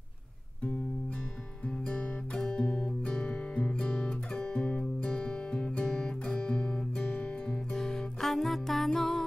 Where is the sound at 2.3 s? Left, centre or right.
Centre.